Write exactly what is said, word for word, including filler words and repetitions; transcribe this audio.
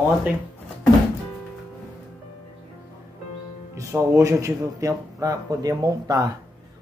Ontem. E só hoje eu tive o tempo para poder montar.